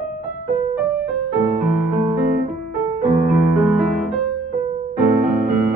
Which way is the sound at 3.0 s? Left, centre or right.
Centre.